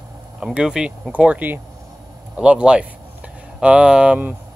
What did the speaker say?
I'm goofy, I'm quirky, I love life.